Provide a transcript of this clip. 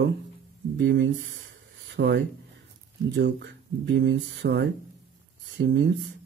B means 6 যোগ B means 6, C means.